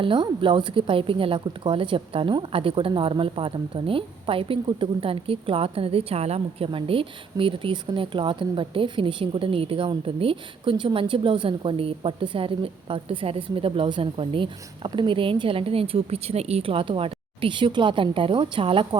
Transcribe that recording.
బ్లౌజ్కి పైపింగ్ ఎలా కుట్టుకోవాలో చెప్తాను. అది కూడా నార్మల్ పాదంతోనే. పైపింగ్ కుట్టుకుంటానికి క్లాత్ అనేది చాలా ముఖ్యమండి. మీరు తీసుకునే క్లాత్ని బట్టి ఫినిషింగ్ కూడా నీట్గా ఉంటుంది. కొంచెం మంచి బ్లౌజ్ అనుకోండి, పట్టు శారీస్ మీద బ్లౌజ్ అనుకోండి, అప్పుడు మీరు ఏం చేయాలంటే నేను చూపించిన ఈ cloth tissue cloth అంటారు. చాలా.